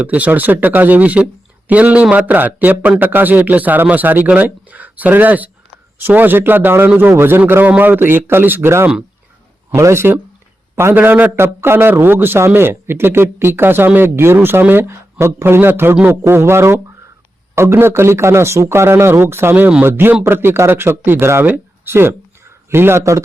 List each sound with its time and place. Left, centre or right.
0.0 s a man's voice: centre; by 23.2 s right